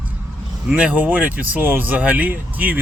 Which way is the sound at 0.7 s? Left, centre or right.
Centre.